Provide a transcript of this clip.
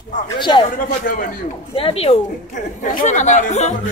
Hwɛ. Daabi o. Sɛ nana.